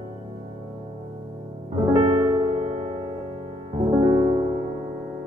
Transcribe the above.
(no speech)